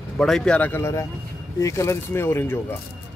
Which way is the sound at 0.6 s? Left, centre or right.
Left.